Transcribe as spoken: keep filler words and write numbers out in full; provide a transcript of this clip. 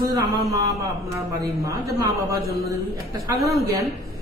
আমার মা বা আপনার বাড়ির মা, যে মা বাবার জন্য একটা সাধারণ জ্ঞান।